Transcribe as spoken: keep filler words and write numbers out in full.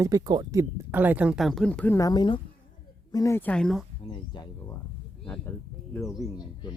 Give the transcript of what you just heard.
ไปเกาะติดอะไรต่างๆ พื้นพื้นน้ำไหมเนาะ ไม่แน่ใจเนาะ ไม่แน่ใจเพราะว่าน่าจะเรือวิ่งจน